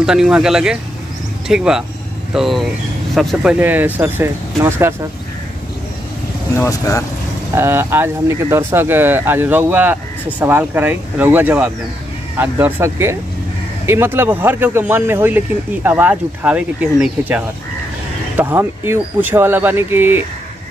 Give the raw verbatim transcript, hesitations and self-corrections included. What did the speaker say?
तनी वहाँ के लगे ठीक बा। तो सबसे पहले सर से नमस्कार सर। नमस्कार। अ, आज हमने के दर्शक अ, आज रउआ से सवाल कराई, रउआ जवाब दें। आज दर्शक के ई मतलब हर केहू के मन में होई, लेकिन ई आवाज़ उठावे के केहू नहीं चाहत। तो हम ई पूछे वाला बानी कि।